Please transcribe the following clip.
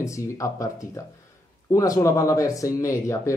Difensivi a partita. Una sola palla persa in media per